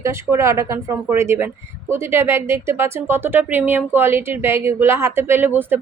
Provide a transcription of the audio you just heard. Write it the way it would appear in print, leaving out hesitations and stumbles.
বিকাশ করে order confirm করে দিবেন। প্রতিটা ব্যাগ দেখতে পাচ্ছেন কতটা প্রিমিয়াম কোয়ালিটির ব্যাগ, এগুলো হাতে পেলে বুঝতে।